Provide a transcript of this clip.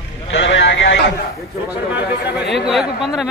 चलो भाई आगे आइए। एक 15।